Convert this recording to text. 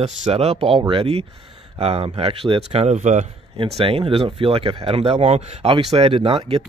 This setup already. Actually, that's kind of insane. It doesn't feel like I've had them that long. Obviously, I did not get